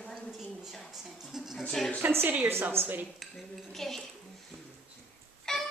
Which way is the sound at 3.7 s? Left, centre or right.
Centre.